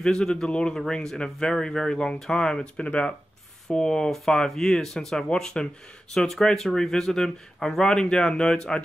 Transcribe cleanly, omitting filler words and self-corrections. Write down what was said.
Visited The Lord of the Rings in a very, very long time. It's been about 4 or 5 years since I've watched them, so it's great to revisit them. I'm writing down notes. I